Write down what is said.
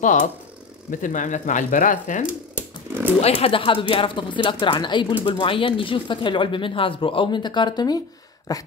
مثل ما عملت مع البراثن. واي حدا حابب يعرف تفاصيل أكثر عن اي بلبل معين يشوف فتح العلبة من هاسبرو أو من تاكارا تومي. رح.